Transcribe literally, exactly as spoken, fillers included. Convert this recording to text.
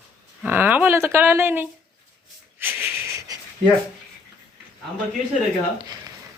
हा, आम्हाला तर कळालंही नाही. या. आंबा केशर आहे का?